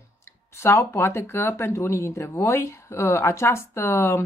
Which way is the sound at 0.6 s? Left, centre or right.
Left.